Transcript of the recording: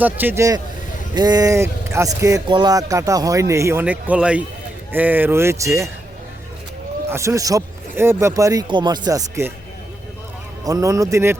যাচ্ছে যে আজকে কলা কাটা হয়নি, অনেক কলাই রয়েছে। আসলে সব ব্যাপারই কম আসছে আজকে অন্য অন্য দিনের।